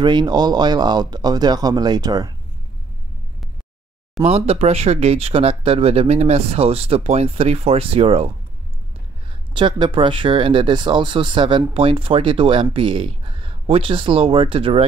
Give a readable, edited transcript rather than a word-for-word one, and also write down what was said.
Drain all oil out of the accumulator. Mount the pressure gauge connected with the Minimeis hose to 0.340. Check the pressure and it is also 7.42 MPa, which is lower to the